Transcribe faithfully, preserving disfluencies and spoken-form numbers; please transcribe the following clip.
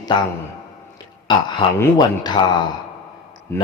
ตัง อหังวันทา